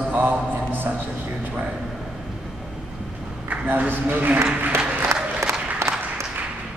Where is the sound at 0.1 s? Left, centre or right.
Right.